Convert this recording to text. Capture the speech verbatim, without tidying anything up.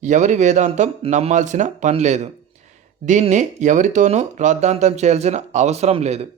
ఎవరి వేదాంతం నమ్మాల్సిన పని లేదు. దీన్ని ఎవరితోనూ రాద్ధాంతం చేయాల్సిన అవసరం లేదు.